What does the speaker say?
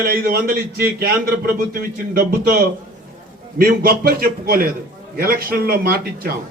500 ఇచ్చి కేంద్ర ప్రభుత్వం ఇచ్చిన డబ్బుతో మేము గొప్పలు చెప్పుకోలేదు. ఎలక్షన్లో మాటిచ్చాం.